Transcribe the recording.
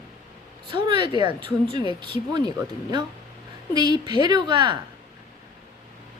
서로에 대한 존중의 기본이거든요. 근데 이 배려가